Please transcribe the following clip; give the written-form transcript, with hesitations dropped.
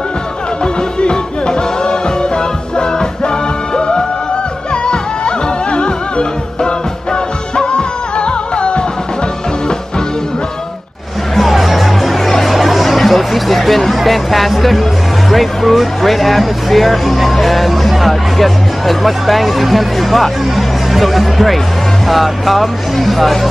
So the feast has been fantastic. Great food, great atmosphere, and you get as much bang as you can for your buck. So it's great. Come.